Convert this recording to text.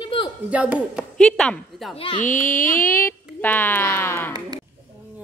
Hijau, Bu. Hitam. Hitam. Hitam.